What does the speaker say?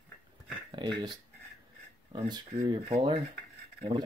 You just unscrew your puller.